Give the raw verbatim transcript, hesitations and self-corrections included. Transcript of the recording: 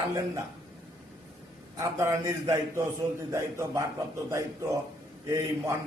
আনলেন না। আপনারা নিজ দায়িত্ব, চলতি দায়িত্ব, ভারপ্রাপ্ত দায়িত্ব এই মহান।